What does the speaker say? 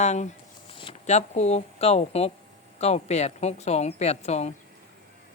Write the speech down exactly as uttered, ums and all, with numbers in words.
าง จับคู่เก้าหกเก้าแปดหกสองแปดสอง